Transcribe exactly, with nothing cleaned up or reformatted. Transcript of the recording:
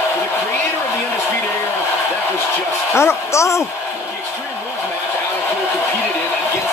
For the creator of the Undisputed Era, that was just... I don't go. The Extreme Rules match Adam Cole competed in against